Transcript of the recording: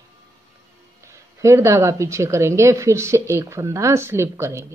फिर धागा पीछे करेंगे, फिर से एक फंदा स्लिप करेंगे।